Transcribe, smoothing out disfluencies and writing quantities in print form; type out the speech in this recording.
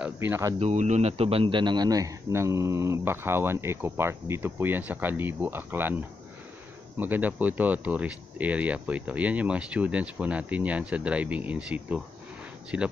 Pinakadulo na to banda ng ano eh, ng Bakhawan Eco Park. Dito po yan sa Kalibo, Aklan. Maganda po ito, tourist area po ito. Yan yung mga students po natin yan sa driving in situ. Sila.